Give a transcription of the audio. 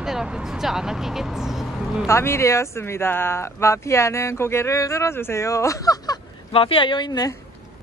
들한테 투자 안 아끼겠지. 밤이 되었습니다. 마피아는 고개를 들어주세요. 마피아 여 있네.